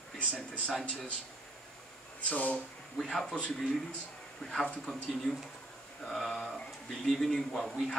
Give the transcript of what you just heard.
Vicente Sanchez. So we have possibilities. We have to continue believing in what we have.